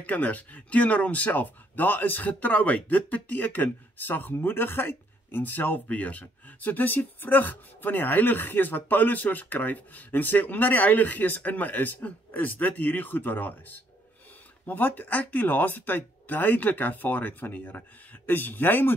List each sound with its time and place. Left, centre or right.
0.0 s speech: left